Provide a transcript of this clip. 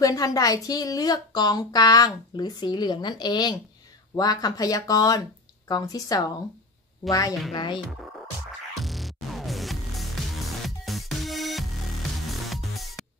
พื่อนท่านใดที่เลือกกองกลางหรือสีเหลืองนั่นเอง ว่าคำพยากรณ์กองที่2ว่าอย่างไร